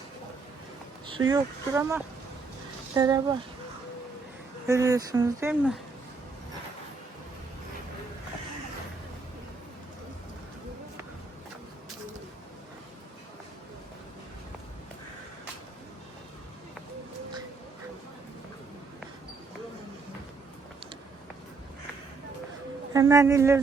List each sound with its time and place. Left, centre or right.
1.3 s speech: centre
4.6 s speech: centre
22.9 s a sound: centre